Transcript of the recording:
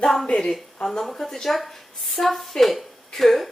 Dan beri anlamı katacak. Ça fait que.